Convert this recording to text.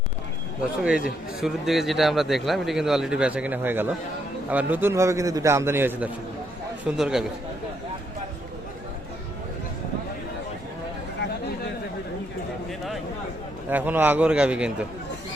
দর্শক, এই যে শুরুর দিকে যেটা আমরা দেখলাম, এটা কিন্তু অলরেডি বেচা কিনা হয়ে গেল। আবার নতুনভাবে কিন্তু দুটো আমদানি হয়েছে দর্শক, সুন্দর গাভীর। এখনো আগর গাভী কিন্তু।